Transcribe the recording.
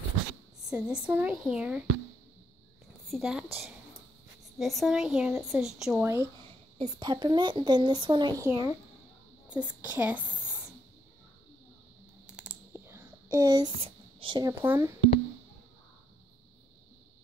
So this one right here, see that? So this one right here that says Joy is peppermint. Then this one right here says Kiss is sugar plum.